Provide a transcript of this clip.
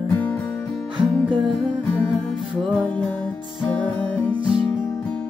Hunger for your touch.